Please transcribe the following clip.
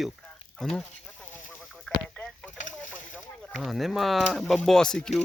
А ну. А, нема бабосиків.